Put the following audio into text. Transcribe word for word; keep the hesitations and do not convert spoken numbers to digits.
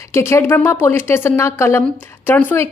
કે ખેડબ્રહ્મા પોલીસ સ્ટેશનના કલમ ત્રણસો.